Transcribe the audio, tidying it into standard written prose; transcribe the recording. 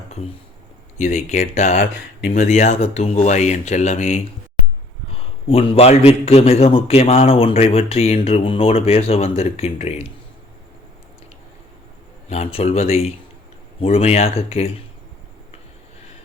இதை கேட்டால் நிம்மதியாக தூங்குவாய் என் செல்லமே. உன் வாழ்விற்கு மிக முக்கியமான ஒன்றை பற்றி இன்று உன்னோடு பேச வந்திருக்கின்றேன். நான் சொல்வதை முழுமையாக கேள்.